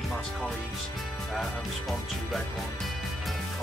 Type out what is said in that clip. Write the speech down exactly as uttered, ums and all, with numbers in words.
Mass colleagues uh, and respond to Red One. Uh,